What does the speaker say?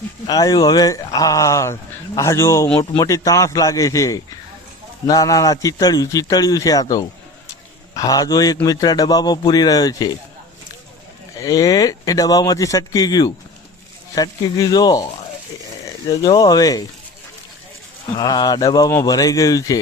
આવ્યું હવે. આ જો મોટી મોટી તણસ લાગે છે. ના ના ના, ચિતળિયું ચિતળિયું છે આ તો. હા, જો એક મિત્ર ડબ્બામાં પૂરી રહ્યો છે. એ ડબ્બામાંથી સટકી ગયું, સટકી ગયું. જો જો હવે, હા, ડબ્બામાં ભરાઈ ગયું છે.